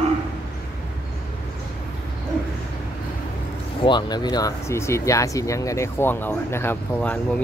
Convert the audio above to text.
คล้องนะพี่น้อง สิฉีดยาฉีดหยังก็ได้คล้องเอานะครับ เพราะว่ามันบ่